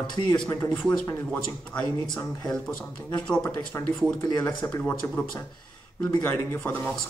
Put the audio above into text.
3 aspirant, 24 aspirant is watching. I need some help or something. Just drop a text. 24 के लिए अलग separate WhatsApp groups हैं. We'll be guiding you for the mocks.